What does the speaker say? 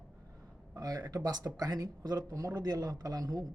একটা বাস্তব কাহিনী। হযরত ওমর রাদিয়াল্লাহু তাআলা আনহু।